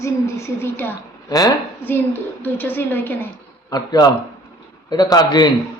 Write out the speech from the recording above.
জিন দিছি দুইটা। হ্যাঁ, জিন দুইটা ছিল এখানে। আচ্ছা, এটা কার জিন?